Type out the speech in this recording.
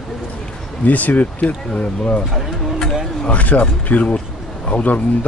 Не себептен мына ақша перевод аударымында?